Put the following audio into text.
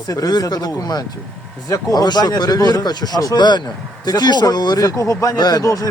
Перевірка 32. документів. З якого А ви що, беня ти должен- перевірка чи що? Беня. Тихіше говоріть. З якого беня ти Беня. должен?